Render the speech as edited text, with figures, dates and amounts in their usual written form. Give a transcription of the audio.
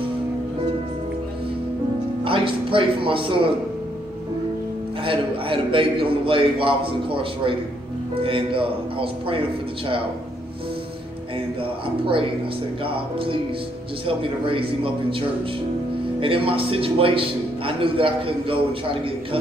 I used to pray for my son. I had a baby on the way while I was incarcerated, and I was praying for the child. And I prayed. I said, God, please just help me to raise him up in church. And in my situation, I knew that I couldn't go and try to get